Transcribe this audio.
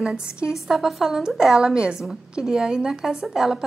Disse que estava falando dela mesmo. Queria ir na casa dela.